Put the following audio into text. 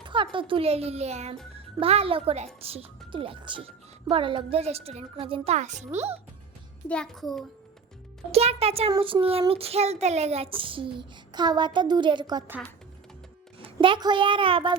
Photo তুলে নিলাম, ভালো করাচ্ছি তুলাচ্ছি। বড় লোকদের রেস্টুরেন্ট কোনোদিন তো আসেনি। দেখো ক্যাটা চামচ নিয়ে আমি খেলতে লেগেছি, খাওয়া তো দূরের কথা। দেখো এরা আবার।